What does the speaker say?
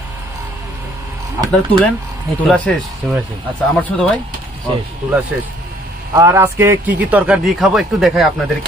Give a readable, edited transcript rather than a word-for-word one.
আপনারা তুলেন, তোলা শেষ। আচ্ছা, আমার ছোট ভাই শেষ, তোলা শেষ। আর আজকে কি কি তরকারি দিয়ে খাবো একটু দেখাই আপনাদের।